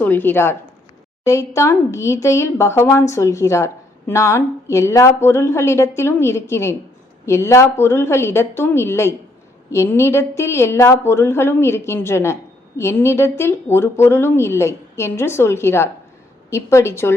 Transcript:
சொல்கிறார். இதைத்தான் கீதையில் பகவான் சொல்கிறார். நான் எல்லா பொருள்களிடத்திலும் இருக்கிறேன், எல்லா பொருள்களிடத்தும் இல்லை. என்னிடத்தில் எல்லா பொருள்களும் இருக்கின்றன, என்னிடத்தில் ஒரு பொருளும் இல்லை என்று சொல்கிறார். இப்படி.